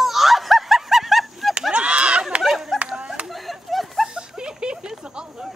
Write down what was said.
She is all over.